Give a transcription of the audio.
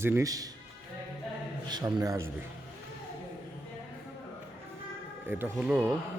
জিনিস সামনে আসবে। এটা হলো।